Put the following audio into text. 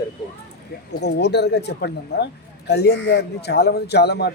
ఒక ఓటర్గా చెప్పండి అన్న, కళ్యాణ్ గారిని చాలా మంది చాలా.